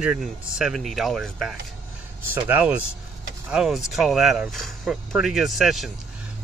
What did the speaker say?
$170 back. So that was, I would call that a pretty good session.